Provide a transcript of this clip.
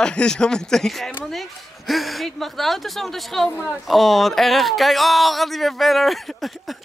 Zo meteen. Helemaal niks. Niet mag de auto zo meteen schoonmaken. Oh, wat erg. Kijk, oh, gaat hij weer verder.